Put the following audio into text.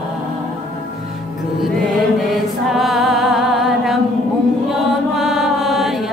그대 내 사랑 목련화야.